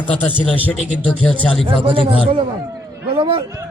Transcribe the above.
কথা ছিল সেটি কিন্তু খেলছে আলিফা গদিঘর।